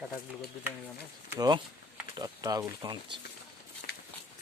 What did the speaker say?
Tata glucose 2 ଟଙ୍କା। ର, Tata glucose.